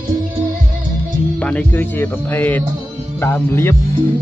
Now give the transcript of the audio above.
បាទនេះគឺជាប្រភេទដើមលៀប។